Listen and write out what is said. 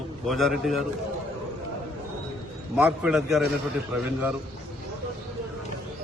భోజారెడ్డి గారు, మార్క్ఫెడ్ అధికారి అయినటువంటి ప్రవీణ్ గారు.